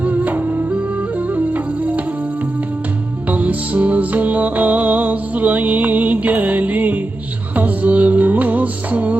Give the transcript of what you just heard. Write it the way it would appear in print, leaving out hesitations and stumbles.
Ansızın Azrail gelir, hazır mısın?